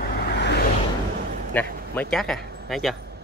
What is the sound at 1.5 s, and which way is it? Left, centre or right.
Speech, centre.